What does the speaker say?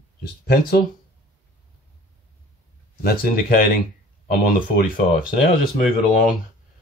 Just pencil. And that's indicating I'm on the 45. So now I'll just move it along.